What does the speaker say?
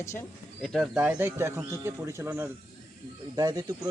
এটার দায় দায়িত্ব এখন থেকে পরিচালনার দায় দায়িত্ব পুরো।